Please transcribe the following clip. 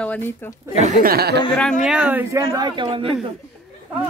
Bonito. Con gran miedo diciendo, ay, qué bonito.